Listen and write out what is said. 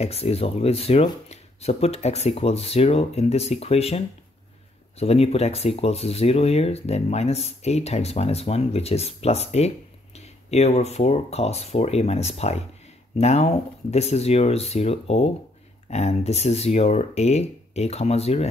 X is always 0. So put x equals 0 in this equation. So when you put x equals 0 here, then minus a times minus 1, which is plus a, a over 4 cos 4a minus pi. Now this is your 0, 0, and this is your a, a comma 0.